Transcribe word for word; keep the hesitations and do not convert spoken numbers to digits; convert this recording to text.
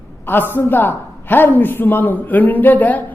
Aslında her Müslümanın önünde de.